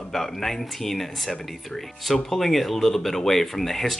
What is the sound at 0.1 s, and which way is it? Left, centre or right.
Speech, centre.